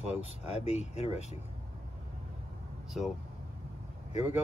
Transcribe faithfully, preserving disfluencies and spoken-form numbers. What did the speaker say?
Close. That'd be interesting. So here we go.